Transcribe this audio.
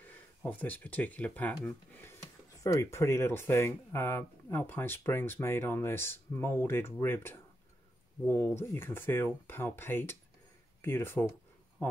of this particular pattern. Very pretty little thing. Alpine Springs made on this molded ribbed wall that you can feel, palpate, beautiful.